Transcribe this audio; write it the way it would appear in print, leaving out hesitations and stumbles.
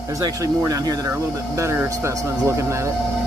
There's actually more down here that are a little bit better specimens looking at it.